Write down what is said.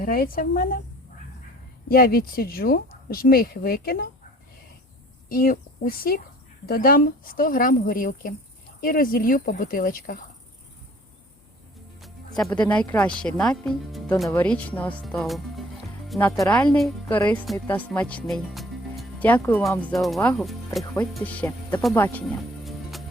Грається в мене. Я відсіджу, жмих викину і у сік додам 100 грам горілки і розділью по бутилочках. Це буде найкращий напій до новорічного столу. Натуральний, корисний та смачний. Дякую вам за увагу. Приходьте ще. До побачення!